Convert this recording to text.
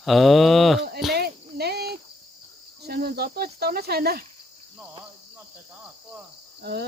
Neb sawv ntxov ntxov tuaj tsis tau noj tshais ntag.